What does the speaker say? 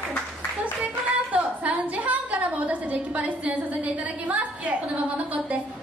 そしてこの後3時半からも私たちエキパレ出演させていただきます。このまま残って。